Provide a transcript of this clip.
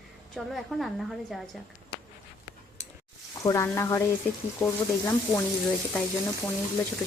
চলো এখন রান্নাঘরে যাওয়া যাক। রান্নাঘরে এসে কী করব দেখলাম পনির রয়েছে, তাই জন্য পনিরগুলো ছোটো।